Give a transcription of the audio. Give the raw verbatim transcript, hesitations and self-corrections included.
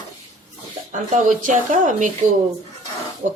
అంతా వచ్చాక మీకు.